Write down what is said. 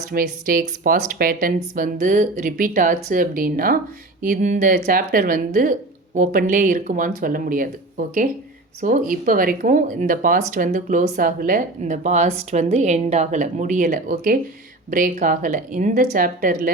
Mistakes, past patterns வந்து repeat ஆச்சு அப்படின்னா இந்த சாப்டர் வந்து ஓப்பன்லேயே இருக்குமான்னு சொல்ல முடியாது. ஓகே, ஸோ இப்போ வரைக்கும் இந்த பாஸ்ட் வந்து க்ளோஸ் ஆகலை, இந்த பாஸ்ட் வந்து எண்ட் ஆகலை, முடியலை. ஓகே, பிரேக் ஆகலை. இந்த சாப்டரில்.